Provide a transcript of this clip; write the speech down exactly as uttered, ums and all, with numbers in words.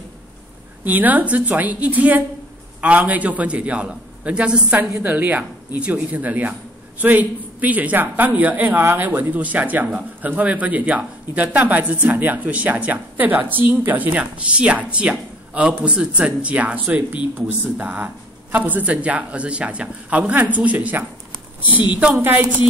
你呢只转移一天，R N A 就分解掉了，人家是三天的量，你就有一天的量。所以 B 选项，当你的 m R N A 稳定度下降了，很快被分解掉，你的蛋白质产量就下降，代表基因表现量下降，而不是增加，所以 B 不是答案，它不是增加，而是下降。好，我们看 D 选项，启动该基。